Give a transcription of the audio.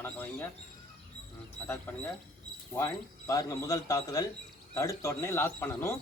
வணக்கம் வைங்க. அட்டாக் பண்ணுங்க. 1. பாருங்க, முதல் தாக்குதல். தடுத்த உடனே லாக் பண்ணணும்.